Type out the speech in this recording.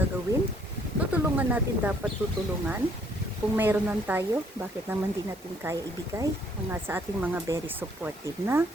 Gagawin. Tutulungan natin, dapat tutulungan. Kung meron man tayo, bakit naman di natin kaya ibigay sa ating mga very supportive na.